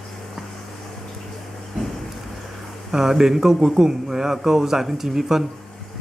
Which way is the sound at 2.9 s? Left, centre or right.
Centre.